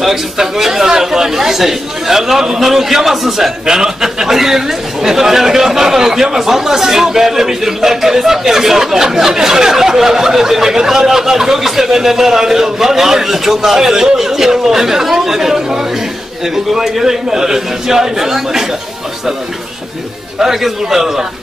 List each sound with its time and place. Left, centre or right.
0.0 s a man's voice: centre
3.6 s a man's voice: centre
20.3 s a man's voice: centre